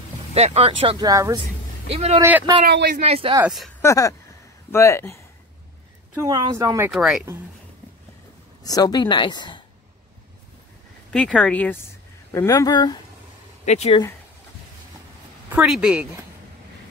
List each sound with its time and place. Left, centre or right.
0.3 s speech: right
1.9 s speech: right
2.2 s speech: centre
2.6 s speech: right
3.0 s speech: right
3.4 s speech: centre
3.8 s speech: centre
6.2 s speech: centre
6.9 s speech: centre
8.6 s speech: centre
11.1 s speech: centre; by 14.0 s left
15.5 s speech: centre